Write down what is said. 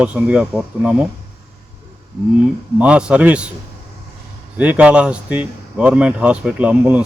కోరుతున్నాము. మా service Srikalahasti government hospital ambulance.